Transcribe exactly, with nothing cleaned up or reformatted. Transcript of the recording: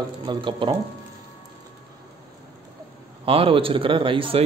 ஆனதுக்கப்புறம் ஆற வச்சுருக்கிற ரைஸை.